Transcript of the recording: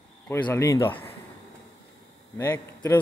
Coisa linda, ó. Mack.